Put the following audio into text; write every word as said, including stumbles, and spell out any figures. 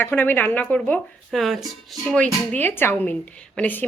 এখন আমি রান্না করব সিমই দিয়ে চাউমিন, মানে।